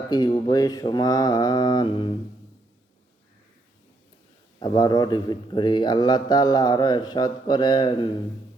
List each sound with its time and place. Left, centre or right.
0.1 s a man's voice: centre
4.6 s a man's voice: centre